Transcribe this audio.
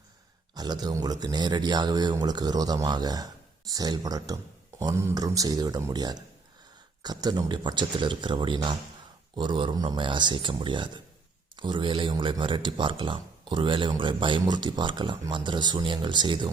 அல்லது உங்களுக்கு நேரடியாகவே உங்களுக்கு விரோதமாக செயல்படட்டும், ஒன்றும் செய்துவிட முடியாது. கர்த்தர் நம்முடைய பட்சத்தில் இருக்கிறபடினால் ஒருவரும் நம்மை அசைக்க முடியாது. ஒருவேளை உங்களை மிரட்டி பார்க்கலாம், ஒருவேளை உங்களை பயமுறுத்தி பார்க்கலாம், மந்திர சூனியங்கள் செய்து.